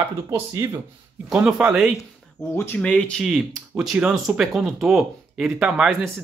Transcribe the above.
Rápido possível. E como eu falei, o Ultimate, o Tirano Supercondutor, ele tá mais nesse